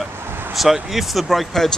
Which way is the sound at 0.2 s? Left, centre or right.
Right.